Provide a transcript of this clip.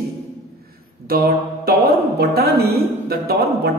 The term botany.